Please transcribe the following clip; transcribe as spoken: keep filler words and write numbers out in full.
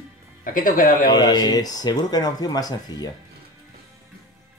¿A qué tengo que darle ahora? Sí. Eh, seguro que hay una opción más sencilla.